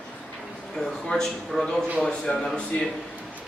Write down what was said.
Хоч продовжувалася на Русі.